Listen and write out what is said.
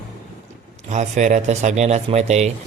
हा फेरा तर सगळ्यांनाच माहीत आहे.